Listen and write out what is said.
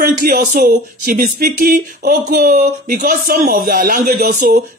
Differently also. She be speaking Oko because some of the language also.